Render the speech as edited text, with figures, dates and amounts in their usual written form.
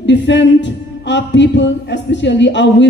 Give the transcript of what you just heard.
Defend our people, especially our women.